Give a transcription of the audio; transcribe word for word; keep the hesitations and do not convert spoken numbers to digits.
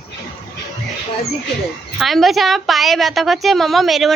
আমি বলছি আমার পায়ে ব্যথা করছে মামা, মেরে।